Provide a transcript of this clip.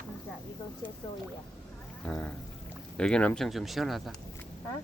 진짜 이거 채소야. 어. 여기는 엄청 좀 시원하다. 어?